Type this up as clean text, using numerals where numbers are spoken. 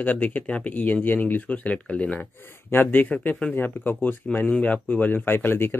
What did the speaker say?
अगर देखें तो यहाँ पे ENG यानी इंग्लिश को सेलेक्ट कर लेना है। यहाँ आप देख सकते हैं फ्रेंड्स, यहाँ पे कोकोस की माइनिंग में आपको वर्जन 5 वाला दिख रहा है।